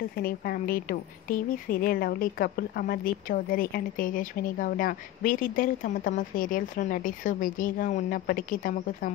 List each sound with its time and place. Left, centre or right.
0.1 s a woman's voice: left